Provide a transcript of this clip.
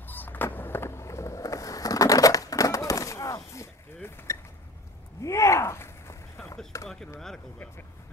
Oh, shit, dude. Yeah! That was fucking radical, though.